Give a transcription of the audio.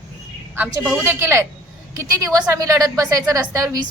आमचे भाऊ देखील आहेत. किती दिवस आम्ही लढत बसायचं रस्त्यावर? 20.